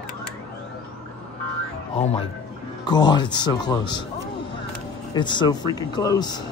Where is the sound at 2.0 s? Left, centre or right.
Left.